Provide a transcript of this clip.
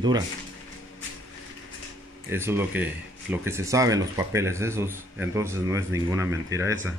Dura. Eso es lo que se sabe en los papeles esos. Entonces no es ninguna mentira esa.